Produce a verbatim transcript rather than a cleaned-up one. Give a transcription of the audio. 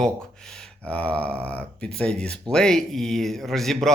Док під цей дисплей і розібрав.